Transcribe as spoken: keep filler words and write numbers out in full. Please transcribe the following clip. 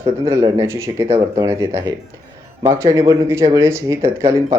स्वतंत्र लढण्याची शक्यता वर्तवण्यात येत आहे. मागच्या निवडणुकीच्या वेळेस ही तत्कालीन.